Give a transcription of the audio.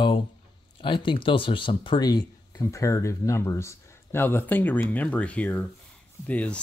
So I think those are some pretty comparative numbers. Now, the thing to remember here is